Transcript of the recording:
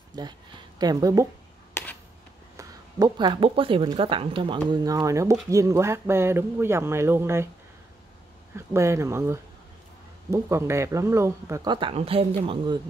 Đây, kèm với bút. Bút ha, bút thì mình có tặng cho mọi người ngồi nữa, bút zin của HP đúng cái dòng này luôn đây. HP nè mọi người. Bút còn đẹp lắm luôn, và có tặng thêm cho mọi người.